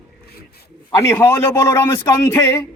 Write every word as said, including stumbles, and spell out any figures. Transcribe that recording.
আমি হল বলরাম স্কন্ধে।